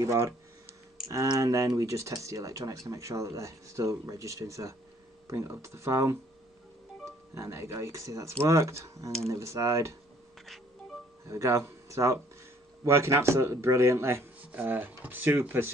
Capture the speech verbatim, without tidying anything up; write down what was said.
Keyboard, and then we just test the electronics to make sure that they're still registering. So bring it up to the phone, and there you go, you can see that's worked. And then the other side, there we go. So working absolutely brilliantly, uh, super,